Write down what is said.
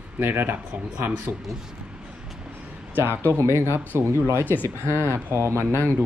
ในระดับของความสูง จากตัวผมเองครับสูงอยู่ 175 พอมานั่งดู